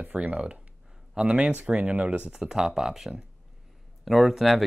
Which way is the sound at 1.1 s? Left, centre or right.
Centre.